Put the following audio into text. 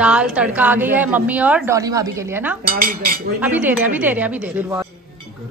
दाल तड़का आ गई है मम्मी और डॉली भाभी के लिए ना। अभी दे रहे, अभी दे रहे, अभी दे रहे।